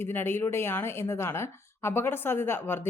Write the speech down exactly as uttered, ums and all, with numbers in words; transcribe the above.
ഇതിനിടയിലൂടെയാണ് എന്നതാണ് അപകട സാധ്യത വർദ്ധിപ്പിക്കുന്നത്.